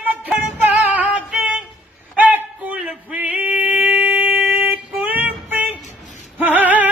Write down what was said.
مکھن پا کے، اے قلفی، قلفی، ہاں۔